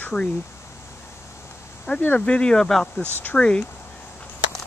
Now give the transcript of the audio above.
Tree. I did a video about this tree.